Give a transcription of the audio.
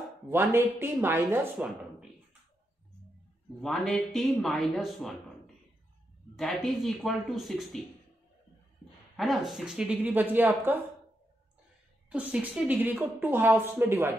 180 minus 120, 180 minus 120 that is equal to 60, है ना। 60 degree बच गया आपका। तो 60 डिग्री को टू हाफ्स में डिवाइड।